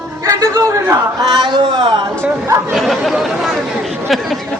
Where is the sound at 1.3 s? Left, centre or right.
Right.